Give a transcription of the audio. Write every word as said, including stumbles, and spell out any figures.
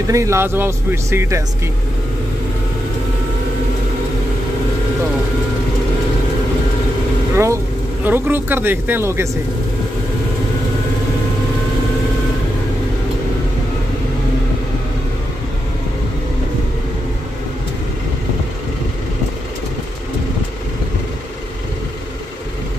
इतनी लाजवाब speed seat है इसकी। तो रो, रुक रुक कर देखते हैं लोग इसे।